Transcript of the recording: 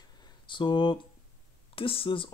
So this is